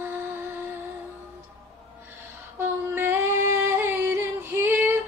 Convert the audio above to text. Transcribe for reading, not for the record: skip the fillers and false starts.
Oh, maiden, hear.